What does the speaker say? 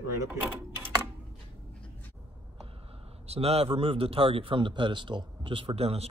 Right up here. So now I've removed the target from the pedestal just for demonstration.